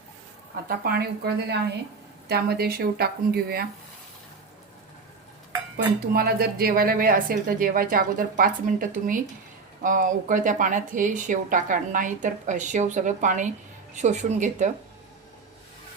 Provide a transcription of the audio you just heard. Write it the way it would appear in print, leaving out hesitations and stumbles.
आता पाणी उकळलेले आहे, त्यामध्ये शेव टाकून घेऊया. पण तुम्हाला जर जेवायला वेळ असेल तर जेवायच्या अगोदर 5 मिनटं तुम्ही उकळत्या पाण्यात हे शेव टाका, नाही तर शेव सगळं पाणी शोषून घेतं.